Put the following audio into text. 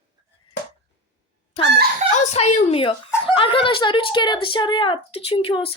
Tamam. O sayılmıyor. Arkadaşlar 3 kere dışarıya attı çünkü o